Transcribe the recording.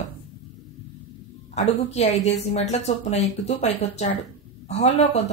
అడుగుకి 5 మెట్ల చొప్పున ఎక్కుతూ పైకొచ్చాడు. హాల్లో కొంత.